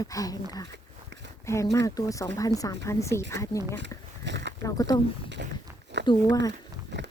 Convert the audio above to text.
แพงค่ะ แพงมากตัว2,000 3,000 4,000อย่างเงี้ย เราก็ต้อง ดูว่า